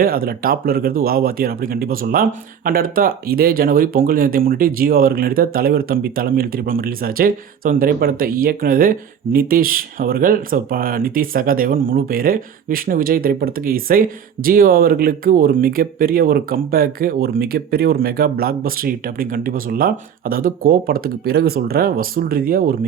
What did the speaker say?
அதில் டாப்பில் இருக்கிறது வா வாத்தியார் அப்படின்னு கண்டிப்பாக சொல்லலாம். அண்ட் அடுத்தா இதே ஜனவரி பொங்கல் தினத்தை முன்னிட்டு ஜியோ அவர்கள் நடித்த தலைவர் தம்பி தலைமையில் திரைப்படம் ரிலீஸ் ஆச்சு. ஸோ அந்த திரைப்படத்தை இயக்குனது நிதிஷ் அவர்கள். ஸோ நிதிஷ் சகாதேவன் முழு பேர். விஷ்ணு விஜய் திரைப்படத்துக்கு இசை. ஜியோ அவர்களுக்கு ஒரு மிகப்பெரிய ஒரு கம்பேக்கு, ஒரு மிகப்பெரிய ஒரு mega black Bastar hit அப்படின்னு கண்டிப்பாக சொல்லலாம். அதாவது கோ படத்துக்கு பிறகு சொல்கிற வசூல் ரீதியாக ஒரு